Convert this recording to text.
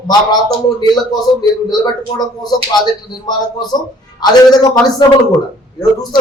మా ప్రాంతంలో నీళ్ల కోసం, నీళ్లు నిలబెట్టుకోవడం కోసం, ప్రాజెక్టుల నిర్మాణం కోసం, అదేవిధంగా పరిశ్రమలు కూడా ఈరోజు చూస్తే.